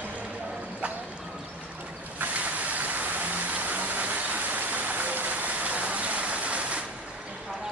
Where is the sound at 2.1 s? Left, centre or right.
Right.